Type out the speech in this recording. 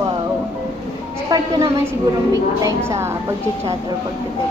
Wow. Sa part ko naman siguro make time sa pag-chat or pag-text.